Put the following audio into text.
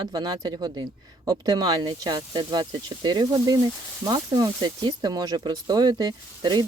12 годин. Оптимальний час – це 24 години, максимум це тісто може простояти 3